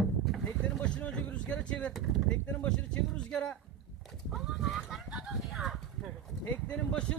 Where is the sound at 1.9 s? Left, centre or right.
Centre.